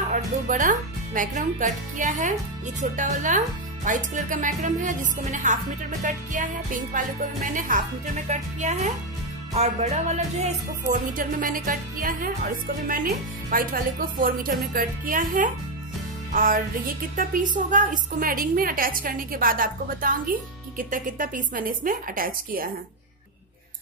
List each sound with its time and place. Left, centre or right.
0.1 s speech: right
2.8 s music: right